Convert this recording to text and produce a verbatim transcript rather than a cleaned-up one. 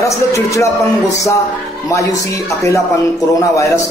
Virus ले चिड़चिड़ापन, गुस्सा, मायूसी, अकेलापन, कोरोना वायरस।